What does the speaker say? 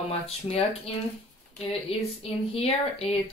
Much milk is in here. It